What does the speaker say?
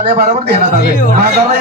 बरोबर ध्यानात आले. बाजारला.